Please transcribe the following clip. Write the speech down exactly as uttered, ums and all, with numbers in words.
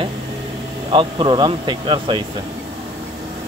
Alt program tekrar sayısı.